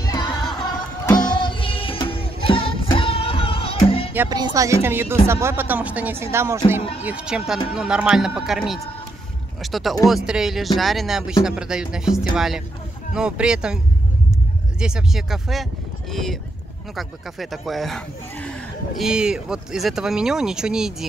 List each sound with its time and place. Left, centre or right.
0.0 s music: centre
4.1 s speech: centre
14.8 s speech: centre